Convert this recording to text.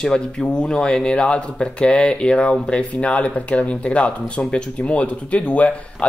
Di più uno e nell'altro perché era un pre-finale, perché era un integrato. Mi sono piaciuti molto tutti e due.